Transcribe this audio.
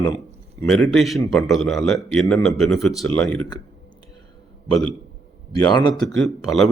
Meditation பண்ணுறதுனால என்னென்ன benefits எல்லாம் இருக்குது? பதில்: தியானத்துக்கு பல.